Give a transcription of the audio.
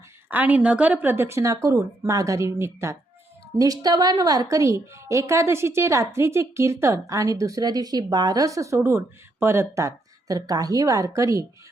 आणि नगर प्रदक्षिणा करून माघारी निघतात. निष्ठावान वारकरी एकादशीचे रात्रीचे कीर्तन आणि दुसऱ्या दिवशी बारस सोडून परततात, तर काही वारकरी.